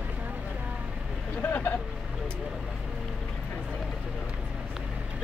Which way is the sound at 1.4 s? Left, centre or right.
Left.